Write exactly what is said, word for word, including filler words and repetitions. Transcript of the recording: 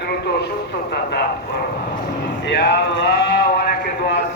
দ্রুত সুস্থতা দান করো ইয়া আল্লাহ। অনেকে দোয়া।